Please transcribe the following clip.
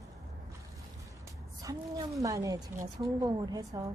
3년 만에 제가 성공을 해서.